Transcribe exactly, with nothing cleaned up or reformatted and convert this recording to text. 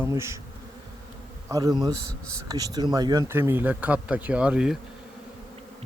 Arımız sıkıştırma yöntemiyle kattaki arıyı.